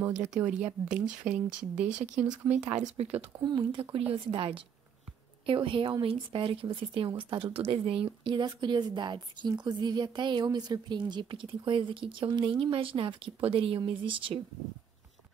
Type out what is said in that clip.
Outra teoria bem diferente, deixa aqui nos comentários porque eu tô com muita curiosidade. Eu realmente espero que vocês tenham gostado do desenho e das curiosidades, que inclusive até eu me surpreendi, porque tem coisas aqui que eu nem imaginava que poderiam existir.